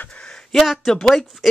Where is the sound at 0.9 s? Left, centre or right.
Centre.